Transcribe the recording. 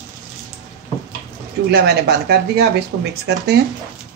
चूल्हा मैंने बंद कर दिया। अब इसको मिक्स करते हैं।